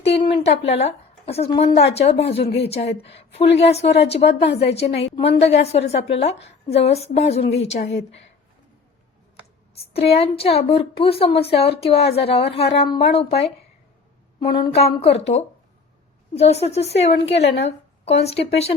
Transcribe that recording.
3 मिनिटं आपल्याला असंच मंद आचेवर भाजून घ्यायचे आहेत. फुल गॅसवर अजिबात भाजायचे नाही, मंद गॅसवरच आपल्याला जवस भाजून घ्यायचे आहेत. स्त्रियांच्या भरपूर समस्यावर किंवा आजारावर हा रामबाण उपाय म्हणून काम करतो. जवसाचं सेवन केल्यानं कॉन्स्टिपेशन.